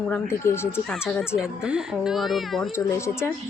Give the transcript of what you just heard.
গ্রাম থেকে এসেছি, কাছাকাছি একদম। ও আর ওর বর চলে এসেছে।